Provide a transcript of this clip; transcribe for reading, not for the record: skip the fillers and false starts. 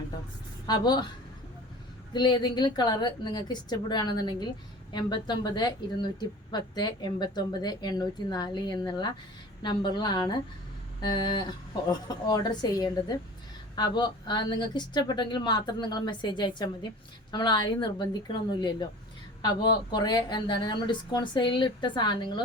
കേട്ടോ. അപ്പോൾ ഇതിലേതെങ്കിലും കളറ് നിങ്ങൾക്ക് ഇഷ്ടപ്പെടുകയാണെന്നുണ്ടെങ്കിൽ 8921089804 എന്നുള്ള നമ്പറിലാണ് ഓർഡർ ചെയ്യേണ്ടത്. അപ്പോൾ നിങ്ങൾക്ക് ഇഷ്ടപ്പെട്ടെങ്കിൽ മാത്രം നിങ്ങൾ മെസ്സേജ് അയച്ചാൽ മതി. നമ്മൾ ആരെയും നിർബന്ധിക്കണമൊന്നുമില്ലല്ലോ. അപ്പോൾ കുറേ എന്താണ് നമ്മൾ ഡിസ്കൗണ്ട് സെയിലിൽ ഇട്ട സാധനങ്ങൾ.